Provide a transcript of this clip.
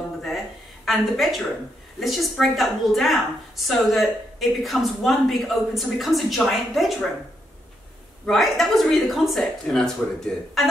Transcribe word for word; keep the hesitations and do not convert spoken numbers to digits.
Longer there, and the bedroom. Let's just break that wall down so that it becomes one big open, so it becomes a giant bedroom, right? That was really the concept. And that's what it did. And